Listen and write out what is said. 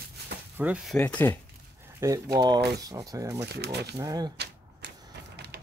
For a fitty. It was, I'll tell you how much it was now.